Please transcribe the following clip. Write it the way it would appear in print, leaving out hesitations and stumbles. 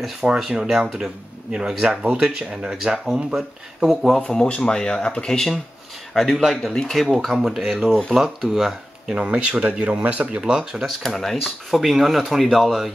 As far as, you know, down to the, you know, exact voltage and the exact ohm, but it worked well for most of my application. I do like the lead cable come with a little plug to you know, make sure that you don't mess up your plug, so that's kind of nice. For being under $20,